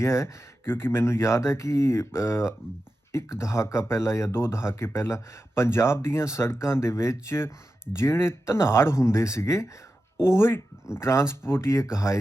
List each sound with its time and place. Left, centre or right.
0.0 s speech: left